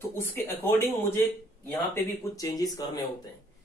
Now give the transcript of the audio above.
तो उसके अकॉर्डिंग मुझे यहां पे भी कुछ चेंजेस करने होते हैं।